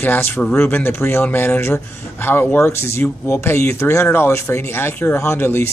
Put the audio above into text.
Can ask for Ruben, the pre-owned manager. How it works is you will pay you $300 for any Acura or Honda lease.